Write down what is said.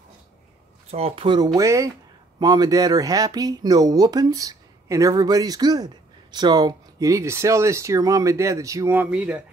It's all put away. Mom and Dad are happy, no whoopings, and everybody's good. So you need to sell this to your mom and dad that you want me to.